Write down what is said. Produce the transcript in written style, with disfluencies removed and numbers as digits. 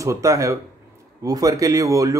होता है वूफर के लिए वॉल्यूम।